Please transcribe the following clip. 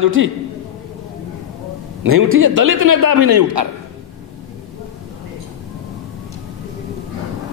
उठी? नहीं उठी है। दलित नेता भी नहीं उठा रहे।